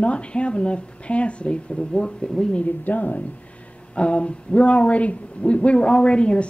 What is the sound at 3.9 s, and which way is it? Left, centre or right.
Speech, left.